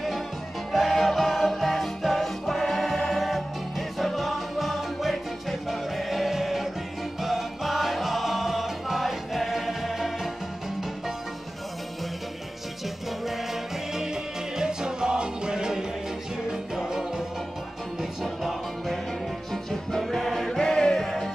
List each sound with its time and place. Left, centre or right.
0.7 s music: centre
13.2 s music: centre
18.2 s music: centre